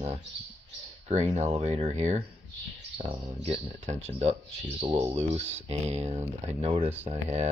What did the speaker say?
Grain elevator here, getting it tensioned up. She was a little loose, and I noticed I had